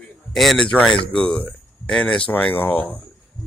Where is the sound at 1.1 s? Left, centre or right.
Centre.